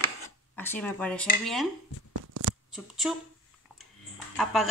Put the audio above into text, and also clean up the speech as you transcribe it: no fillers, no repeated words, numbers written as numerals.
Así me parece bien. Chup chup.